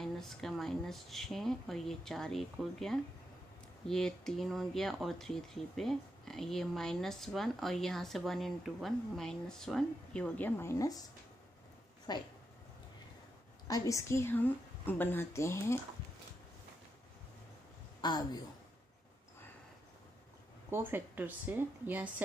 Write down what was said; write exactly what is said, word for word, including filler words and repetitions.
Minus का minus छः और ये चार एक हो गया, ये तीन हो गया और थ्री थ्री पे ये माइनस वन और यहाँ से one into one minus one, ये हो गया माइनस फाइव। अब इसकी हम बनाते हैं आव्यूह कोफैक्टर से या।